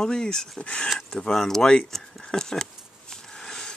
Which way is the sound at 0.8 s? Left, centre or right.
Centre.